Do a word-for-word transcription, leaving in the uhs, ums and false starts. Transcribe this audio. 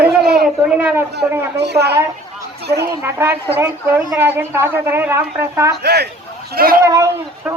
விடுதலை தொழிலாளர் துணை அமைப்பாளர் கிரி நடராஜ், சுரேஷ், கோவிந்தராஜன், ராஜதுரை, ராம் பிரசாத், விடுதலை.